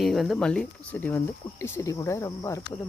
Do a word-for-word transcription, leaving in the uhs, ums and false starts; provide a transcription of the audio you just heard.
வந்து மல்லிகைப்பூ செடி வந்து குட்டி செடி கூட ரொம்ப அற்புதம்.